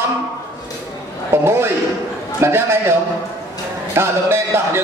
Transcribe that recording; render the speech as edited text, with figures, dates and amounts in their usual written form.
6 មិនចឹងឯងញោម។ អើលោកនេនតោះ។